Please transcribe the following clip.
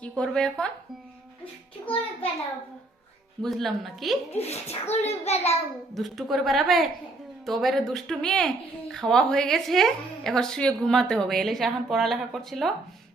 কি করবে এখন? দুষ্টু করে বেড়াবো। বুঝলাম না, কি? দুষ্টু করে বেড়াবো। দুষ্টু করে বেড়াবে? তবে রে দুষ্টু মেয়ে, খাওয়া হয়ে গেছে, এখন শুয়ে ঘুমাতে হবে। এলিশা এখন পড়ালেখা করছিল।